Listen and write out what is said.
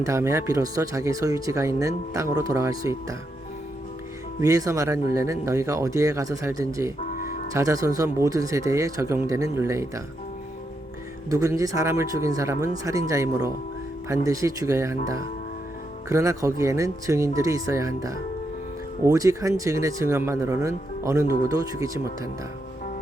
다음에야 비로소 자기 소유지가 있는 땅으로 돌아갈 수 있다. 위에서 말한 율례는 너희가 어디에 가서 살든지 자자손손 모든 세대에 적용되는 율례이다. 누구든지 사람을 죽인 사람은 살인자이므로 반드시 죽여야 한다. 그러나 거기에는 증인들이 있어야 한다. 오직 한 증인의 증언만으로는 어느 누구도 죽이지 못한다.